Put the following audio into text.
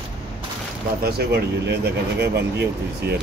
বাতাসে বাড়ি গেলে জায়গা জায়গায় বান্ধিয়ে উঠেছি আর।